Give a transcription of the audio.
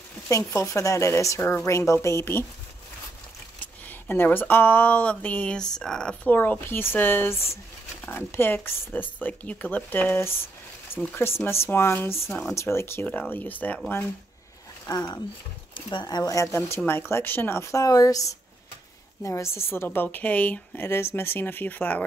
Thankful for that. It is her rainbow baby. And there was all of these floral pieces, picks, this like eucalyptus, some Christmas ones. That one's really cute. I'll use that one. But I will add them to my collection of flowers. And there was this little bouquet. It is missing a few flowers.